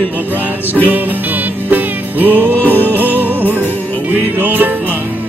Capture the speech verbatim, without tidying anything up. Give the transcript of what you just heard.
My bride's gonna come. Oh, we gonna fly.